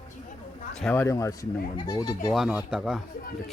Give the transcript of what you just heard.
재활용할 수 있는 건 모두 모아놨다가 이렇게.